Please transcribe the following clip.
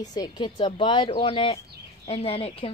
It gets a bud on it, and then it can